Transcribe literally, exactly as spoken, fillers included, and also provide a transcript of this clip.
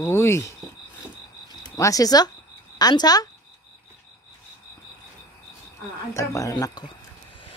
Uy. 맛있어? 안 차? Taba na ko.